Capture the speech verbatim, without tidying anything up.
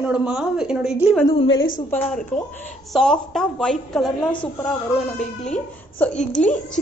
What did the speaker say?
என்னோடய மாவு, என்னோடய இட்லி வந்து உண்மையிலேயே சூப்பராக இருக்கும். சாஃப்டாக ஒயிட் கலர்லாம் சூப்பராக வரும் என்னோடய இட்லி. ஸோ இட்லி.